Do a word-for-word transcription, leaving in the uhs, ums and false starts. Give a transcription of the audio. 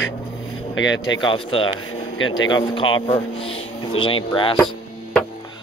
I gotta take off the, I'm gonna take off the copper if there's any brass.